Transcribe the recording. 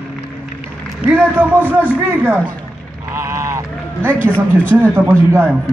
Ile to można dźwigać? Lekkie są dziewczyny, to podźwigają.